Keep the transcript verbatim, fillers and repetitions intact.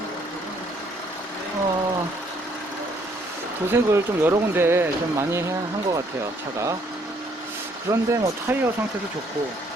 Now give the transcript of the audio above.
어, 도색을 좀 여러 군데 좀 많이 한 것 같아요, 차가. 그런데 뭐 타이어 상태도 좋고.